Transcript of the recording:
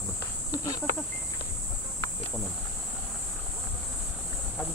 예뻐.